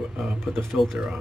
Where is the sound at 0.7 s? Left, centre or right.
Centre.